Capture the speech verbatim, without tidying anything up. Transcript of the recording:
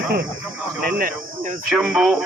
ನಿನ್ನೆ. ಚೆಂಬು.